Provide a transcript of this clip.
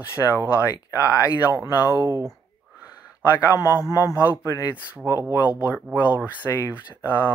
Show. Like, I don't know. Like, I'm hoping it's well received.